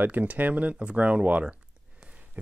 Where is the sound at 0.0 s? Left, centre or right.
Right.